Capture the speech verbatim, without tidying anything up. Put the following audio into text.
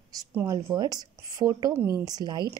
Small words. Photo means light.